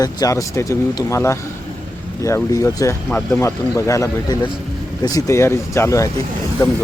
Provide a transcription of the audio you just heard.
चार रस्त्याचे व्ह्यू तुम्हाला या व्हिडिओच्या माध्यमातून बघायला भेटेलच, कशी तयारी चालू आहे ती एकदम.